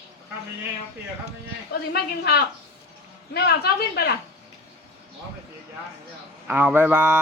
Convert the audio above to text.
ครับไม่ไงครับเปียครับไม่ไง ก็สิมากินข้าว แม่วางเจ้าวิ่นไปล่ะ หมอไปฉีดยาให้แล้ว เอาบ๊ายบาย